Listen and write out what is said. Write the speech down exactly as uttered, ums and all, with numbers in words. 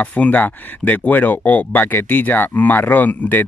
Funda de cuero o baquetilla marrón de